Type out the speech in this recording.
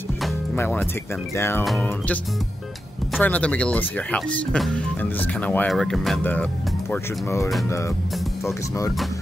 You might want to take them down. Just try not to make it look like your house. And this is kind of why I recommend the portrait mode and the focus mode.